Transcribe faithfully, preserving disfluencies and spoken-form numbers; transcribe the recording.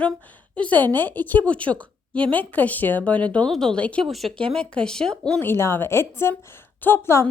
Üzerine iki buçuk yemek kaşığı, böyle dolu dolu iki buçuk yemek kaşığı un ilave ettim. Toplam